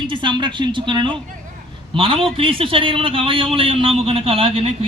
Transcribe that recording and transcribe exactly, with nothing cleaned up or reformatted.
సంరక్షించుకునను మనము క్రీస్తు శరీరమునకు అవయవములై ఉన్నాము గనుక అలాగనే.